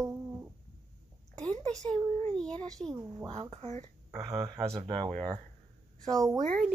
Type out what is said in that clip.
Didn't they say we were the NFC wild card? Uh-huh. As of now, we are. So we're in